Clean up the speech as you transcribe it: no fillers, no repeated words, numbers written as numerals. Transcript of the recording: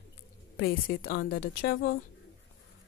Place it under the treble.